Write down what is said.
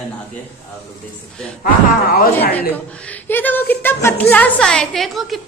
नहा के आप लोग देख सकते हैं। हाँ, आवाज काढले। ये देखो कितना पतला सा है, देखो।